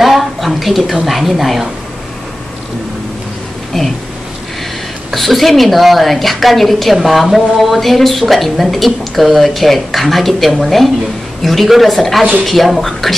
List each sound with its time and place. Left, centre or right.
0.0 s a sound: centre
1.0 s a woman's voice: centre
5.1 s a woman's voice: centre